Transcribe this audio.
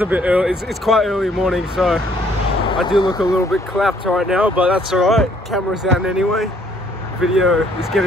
A bit early, it's quite early morning, so I do look a little bit clapped right now, but that's all right. Camera's down anyway. Video is getting